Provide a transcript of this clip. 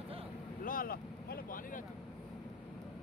ल ल, मैले भनिरहेको छु।